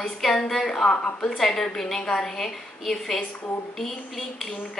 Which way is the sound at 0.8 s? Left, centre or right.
Left.